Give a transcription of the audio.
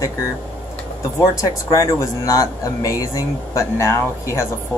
Thicker. The Vortex Grinder was not amazing, but now he has a full